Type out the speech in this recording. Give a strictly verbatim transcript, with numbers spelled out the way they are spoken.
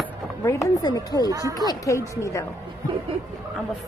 Raven's in a cage. You can't cage me though. I'm a